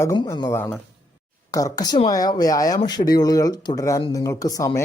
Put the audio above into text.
എന്നതാണ്. കർക്കശമായ വ്യായാമ ഷെഡ്യൂളുകൾ തുടരാൻ നിങ്ങൾക്ക് സമയം.